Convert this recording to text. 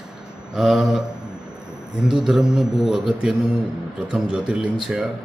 હિન્દુ ધર્મનું બહુ અગત્યનું પ્રથમ જ્યોતિર્લિંગ છે આ.